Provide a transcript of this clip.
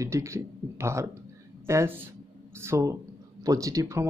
Degree verb, as, so, positive form.